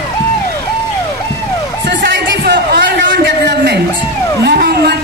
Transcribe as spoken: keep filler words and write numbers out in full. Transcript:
Society for All-Round Development, Mohammad.